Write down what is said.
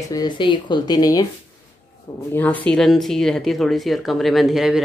इस वजह से ये खुलती नहीं है। तो यहाँ सीलन सी रहती है थोड़ी सी और कमरे में अंधेरा भी।